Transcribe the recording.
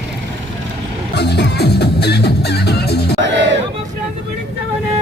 ഭ്രാന്ത് പിടിച്ചവനെ.